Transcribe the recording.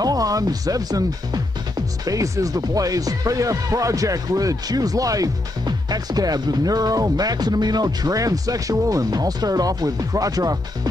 On Zebson, Space is the Place, Freya Project with Choose Life, X-Tabs with Neuro, Max and Amino, Transsexual, and I'll start off with Cratra.